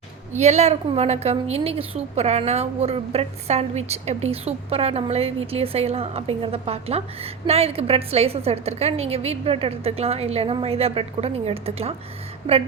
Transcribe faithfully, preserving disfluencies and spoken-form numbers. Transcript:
எல்லாருக்கும் வணக்கம். இன்றைக்கி சூப்பரான ஒரு பிரெட் சாண்ட்விச் எப்படி சூப்பராக நம்மளே வீட்லேயே செய்யலாம் அப்படிங்கிறத பார்க்கலாம். நான் இதுக்கு பிரெட் ஸ்லைசஸ் எடுத்திருக்கேன். நீங்கள் வீட் பிரெட் எடுத்துக்கலாம், இல்லைன்னா மைதா பிரெட் கூட நீங்கள் எடுத்துக்கலாம். பிரெட்.